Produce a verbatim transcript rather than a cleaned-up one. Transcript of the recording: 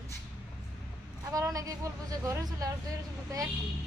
আবার অনেকেই বলবো যে ঘরের চুলা আর দইয়ের চুলা তো এক।